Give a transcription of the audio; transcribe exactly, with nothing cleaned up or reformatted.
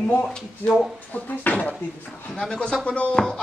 もう一度固定してもらっていいですか。なめこさこの。